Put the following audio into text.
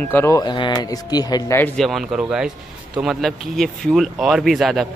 करो एंड इसकी हेडलाइट्स जब ऑन करो गाइस, तो मतलब कि ये फ्यूल और भी ज़्यादा।